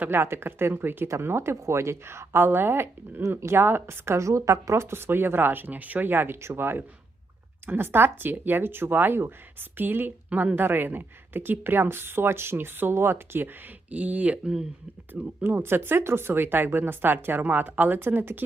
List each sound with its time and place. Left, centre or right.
0.1 s speech: right
1.2 s speech: right
3.2 s speech: right
3.6 s speech: right
13.9 s speech: right
15.6 s speech: right